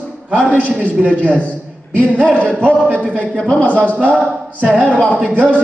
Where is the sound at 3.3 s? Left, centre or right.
Centre.